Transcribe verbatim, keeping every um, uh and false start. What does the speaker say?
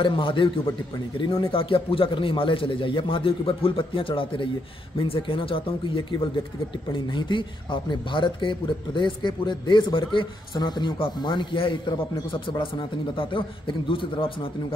महादेव के ऊपर टिप्पणी करी। इन्होंने कहा कि आप पूजा करने हिमालय चले जाइए, आप महादेव के ऊपर फूल पत्तियां चढ़ाते रहिए। मैं इनसे कहना चाहता हूं कि यह केवल व्यक्तिगत टिप्पणी नहीं थी, आपने भारत के, पूरे प्रदेश के, पूरे देश भर के सनातनियों का अपमान किया है। एक तरफ अपने को सबसे बड़ा सनातनी बताते हो, लेकिन दूसरी तरफ आप सनातनियों का।